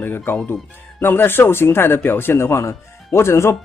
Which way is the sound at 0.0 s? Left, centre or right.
Left.